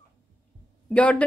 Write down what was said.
Gördünüz.